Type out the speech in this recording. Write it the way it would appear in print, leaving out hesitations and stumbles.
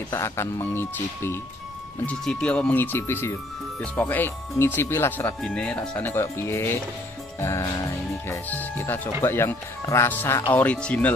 Kita akan mencicipi apa mengicipi sih? Wis pokoknya ngicipi lah serabine rasanya koyo piye. Nah, ini guys, kita coba yang rasa original.